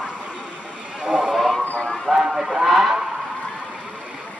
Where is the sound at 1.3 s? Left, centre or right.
Centre.